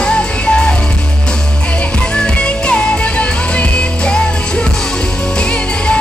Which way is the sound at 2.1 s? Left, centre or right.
Centre.